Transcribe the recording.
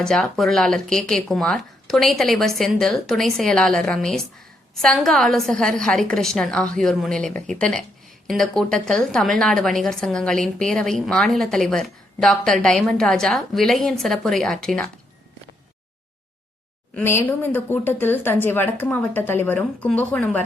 ராஜா, பொருளாளர் கே. குமார், துணைத் தலைவர் செந்தில், துணை செயலாளர் ரமேஷ், சங்க ஆலோசகர் ஹரிகிருஷ்ணன் ஆகியோர் முன்னிலை வகித்தனர். இந்த கூட்டத்தில் தமிழ்நாடு வணிகர் சங்கங்களின் பேரவை மாநில தலைவர் டாக்டர் டைமண்ட் ராஜா விலையின் சிறப்புரை ஆற்றினார். மேலும் இந்த கூட்டத்தில் தஞ்சை வடக்கு மாவட்ட தலைவரும் கும்பகோணம்.